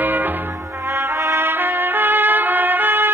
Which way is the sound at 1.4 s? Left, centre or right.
Right.